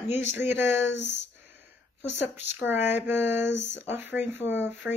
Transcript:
Newsletters for subscribers, offering for free.